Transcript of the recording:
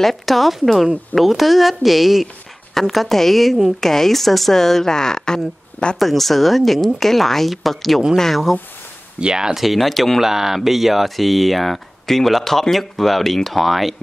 Laptop rồi đủ thứ hết vậy. Anh có thể kể sơ sơ là anh đã từng sửa những cái loại vật dụng nào không? Dạ, thì nói chung là bây giờ thì chuyên về laptop nhất và điện thoại.